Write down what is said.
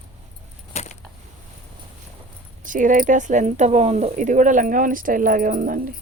చీర అయితే అసలు ఎంత బాగుందో. ఇది కూడా లంగావని స్టైల్ లాగే ఉందండి.